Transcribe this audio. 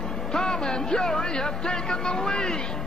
Tom and Jerry have taken the lead.